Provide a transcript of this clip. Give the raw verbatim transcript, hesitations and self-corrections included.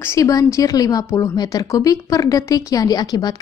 Banjir lima puluh meter kubik per detik yang diakibatkan.